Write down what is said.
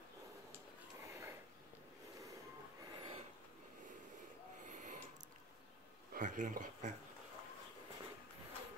Hai, vină încoa, hai.